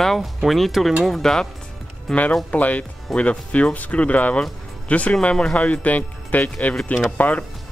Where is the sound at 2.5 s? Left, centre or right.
Left.